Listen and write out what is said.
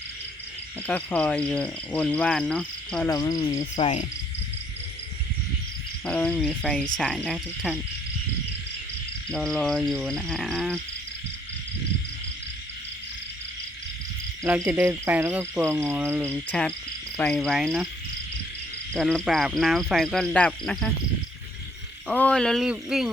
แล้วก็คอยอยู่วนว่านเนาะเพราะเราไม่มีไฟ เพราะเราไม่มีไฟฉายนะคะทุกท่าน เรารออยู่นะคะ เราจะเดินไปแล้วก็กลัวงูเราลืมชาร์จไฟไว้เนาะ ตอนเราอาบน้ำไฟก็ดับนะคะ โอ้ยเรารีบวิ่ง